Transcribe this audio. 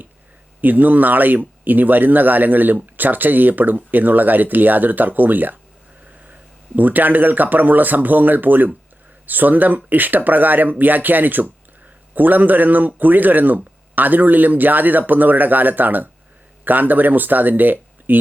ഇന്നും നാളെയും ഇനി വരുന്ന കാലങ്ങളിലും ചർച്ച ചെയ്യപ്പെടും എന്നുള്ള കാര്യത്തിൽ യാതൊരു തർക്കവുമില്ല. നൂറ്റാണ്ടുകൾക്കപ്പുറമുള്ള സംഭവങ്ങൾ പോലും സ്വന്തം ഇഷ്ടപ്രകാരം വ്യാഖ്യാനിച്ചും കുളം തുരന്നും കുഴി തുരന്നും അതിനുള്ളിലും ജാതി തപ്പുന്നവരുടെ കാലത്താണ് കാന്തപുരം ഉസ്താദിന്റെ ഈ